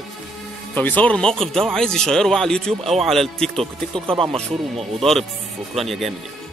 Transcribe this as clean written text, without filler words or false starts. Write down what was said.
فبيصور الموقف ده وعايز يشيره بقى على اليوتيوب أو على التيك توك. التيك توك طبعا مشهور وضارب في أوكرانيا جامد يعني.